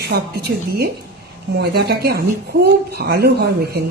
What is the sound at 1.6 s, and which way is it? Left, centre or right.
Speech, right.